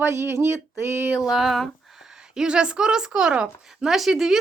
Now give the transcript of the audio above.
Їх гнітила. І вже скоро-скоро наші дві.